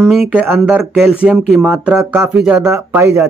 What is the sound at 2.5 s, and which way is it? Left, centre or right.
Speech, right.